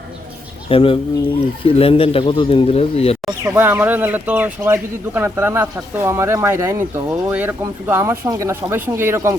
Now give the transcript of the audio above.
এমনি লেনদেনটা কতদিন ধরে ইয়ে? সবাই আমারে নাহলে তো সবাই যদি দোকানে তারা না থাকতো আমারে মাইরাই নিত। ও এরকম শুধু আমার সঙ্গে না, সবাই সঙ্গে এরকম।